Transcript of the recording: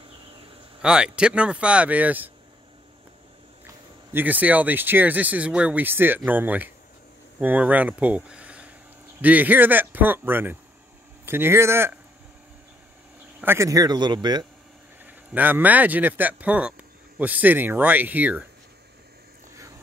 All right, tip number 5 is, you can see all these chairs. This is where we sit normally when we're around the pool. Do you hear that pump running? Can you hear that? I can hear it a little bit. Now imagine if that pump was sitting right here.